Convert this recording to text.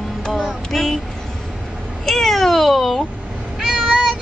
Bumblebee. Ew.